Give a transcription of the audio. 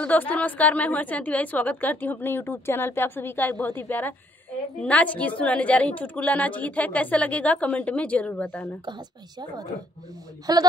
दोस्तों नमस्कार, मैं हूं अर्चना तिवारी, स्वागत करती हूं अपने YouTube channel पे। आप सभी का एक बहुत ही प्यारा नाच गीत सुनाने जा रही हूँ। चुटकुला नाच गीत है, कैसा लगेगा कमेंट में जरूर बताना। कहाँ से पैसा आवत है? हेलो।